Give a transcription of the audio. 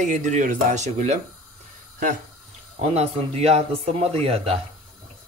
Yediriyoruz Ayşegül'üm. Heh. Ondan sonra yağ ısınmadı ya da.